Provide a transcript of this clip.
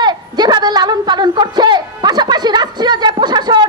যেভাবে লালন পালন করছে, পাশাপাশি রাষ্ট্রীয় যে প্রশাসন।